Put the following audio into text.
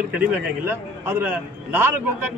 ಕಡಿಮೆ ಆಗಂಗಿಲ್ಲ. ಆದ್ರೆ ನಾನು ಗೋಕಾಕ್.